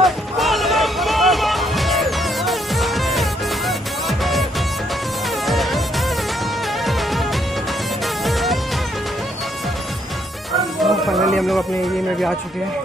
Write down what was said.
तो फाइनली हम लोग अपने एरिया में भी आ चुके हैं।